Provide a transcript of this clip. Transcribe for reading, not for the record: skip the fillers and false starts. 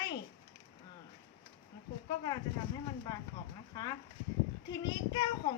ครูก็กำลังจะทำให้มันบานออกนะคะ ทีนี้แก้วของ